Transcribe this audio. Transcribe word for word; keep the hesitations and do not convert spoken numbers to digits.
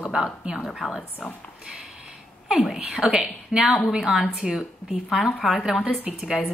About, you know, their palettes. So anyway, okay, now moving on to the final product that I wanted to speak to you guys.